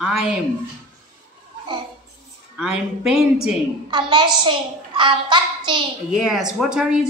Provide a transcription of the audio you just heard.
I'm painting. I'm mashing. I'm cutting. Yes, what are you